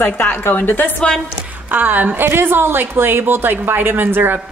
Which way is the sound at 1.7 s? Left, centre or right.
Right.